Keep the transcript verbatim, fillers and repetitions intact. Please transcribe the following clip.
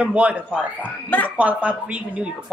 You're more than qualified. You were qualified before you even knew you were qualified.